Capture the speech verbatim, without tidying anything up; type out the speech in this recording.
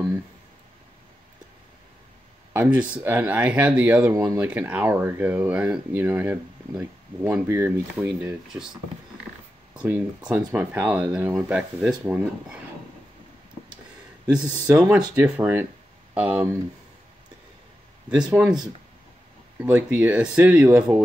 Um, I'm just, and I had the other one like an hour ago. I, you know, I had like one beer in between to just clean, cleanse my palate. Then I went back to this one. This is so much different. Um, this one's like the acidity level.